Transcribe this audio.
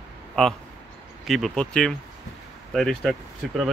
A kýbl pod tím. Tady když tak připraven.